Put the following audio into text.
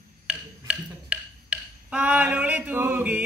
പാലൊളി തൂകി.